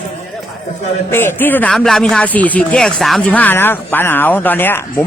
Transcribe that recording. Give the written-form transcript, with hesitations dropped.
เตะที่สนามรามอินทรา40 แยก 35 นะป๋าหนาวตอนเนี้ยผม